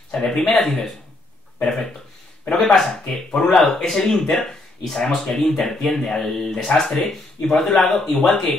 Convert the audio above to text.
O sea, de primeras dices, perfecto. Pero ¿qué pasa? Que por un lado es el Inter, y sabemos que el Inter tiende al desastre, y por otro lado, igual que